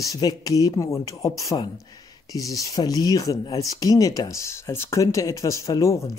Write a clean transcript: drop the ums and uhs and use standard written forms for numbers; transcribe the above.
Weggeben und Opfern, dieses Verlieren, als ginge das, als könnte etwas verloren.